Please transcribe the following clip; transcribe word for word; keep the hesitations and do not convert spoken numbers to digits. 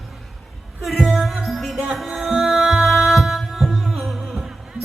รักบิดา